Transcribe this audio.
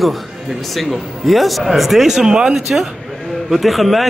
Ik ben single. Yes? Dus deze mannetje wil tegen mij.